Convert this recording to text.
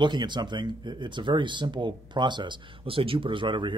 Looking at something, it's a very simple process. Let's say Jupiter's right over here.